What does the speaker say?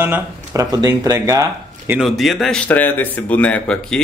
Para poder entregar. E no dia da estreia desse boneco aqui,